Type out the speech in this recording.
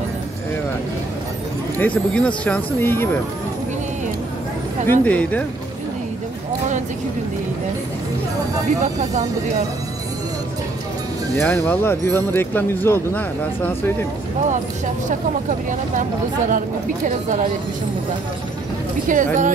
Eyvah. Neyse bugün nasıl şansın iyi gibi. Bugün iyiyim. Dün de iyiydi. Dün de iyiydim. Ondan önceki gün de iyiydi. Viva kazandırıyor. Yani vallahi Viva'nın reklam yüzü oldun ha. Ben sana söyleyeyim. Valla bir şaka maka bir yana ben burada zararım yok. Bir kere zarar etmişim burada. Bir kere zarar.